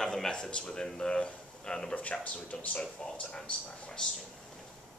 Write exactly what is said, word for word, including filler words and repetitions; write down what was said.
Have the methods within the uh, number of chapters we've done so far to answer that question.